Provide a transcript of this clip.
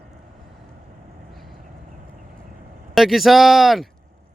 જય કિસાન.